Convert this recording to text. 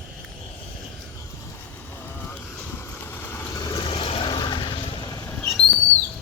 (no speech)